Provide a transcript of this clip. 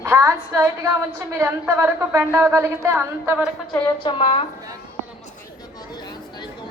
Hands straight గా ఉంచి మీరు ఎంతవరకు బెండ్ అవ్వగలిగితే అంతవరకు చేయొచ్చమ్మా.